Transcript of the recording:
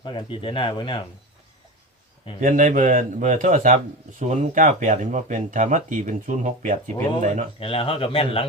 พากันพิจารณาเบิ่งนำ เปลี่ยนได้เบอร์โทรศัพท์098นี่บ่เป็นถ้ามาตีเป็น068สิเป็นไดเนาะ โอ้ยแล้วเฮาก็แม่นหลัง